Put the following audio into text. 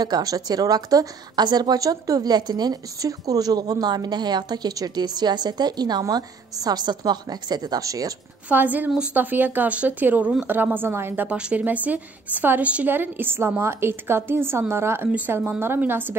Qarşı terror aktı Azərbaycan dövlətinin sülh quruculuğu naminə həyata keçirdiyi siyasətə inamı sarsıtmaq məqsədi daşıyır. Fazil Mustafaya qarşı terrorun Ramazan ayında baş verməsi sifarişçilərin İslama, etiqadlı insanlara, müsəlmanlara münasibəti.